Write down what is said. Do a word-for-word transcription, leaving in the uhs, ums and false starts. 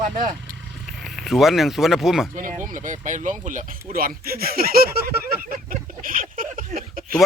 วันเด้อ สุวรรณหยังสุวรรณภูมิอ่ะ สุวรรณภูมิเหรอไปไปลงพุ่นละอุดร สุวรรณ